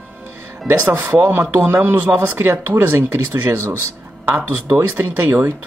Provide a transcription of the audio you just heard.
Dessa forma, tornamos-nos novas criaturas em Cristo Jesus. Atos 2:38.